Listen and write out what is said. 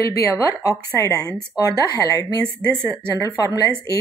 Will be our oxide ions or the halide, means this general formula is